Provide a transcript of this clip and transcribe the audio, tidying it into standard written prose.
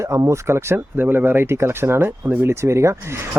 അമ്മൂസ് collection, അതേപോലെ variety കളക്ഷനാണ്. ഒന്ന് വിളിച്ച് വരിക.